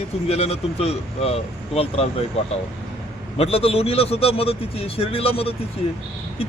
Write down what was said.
इथून गेल्यानं तुमचं तुम्हाला त्रासदायक वाटावं. म्हटलं तर लोणीला सुद्धा मदतीची आहे, शिर्डीला मदतीची आहे. किती.